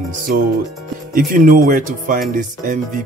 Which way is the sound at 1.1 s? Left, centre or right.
Right.